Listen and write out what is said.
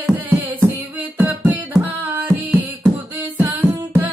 से शिव तपधारी, खुद शंकर।